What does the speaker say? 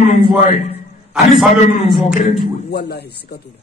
Minnu fɔ a ye ani fa bɛ minnu fɔ kelen t'u ye. Wallahi, siga t'o la.